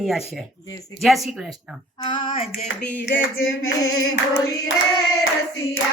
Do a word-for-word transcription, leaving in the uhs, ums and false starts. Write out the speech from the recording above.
છે. જય શ્રી કૃષ્ણ. આજ બીરજ में હોલી રે રસિયા.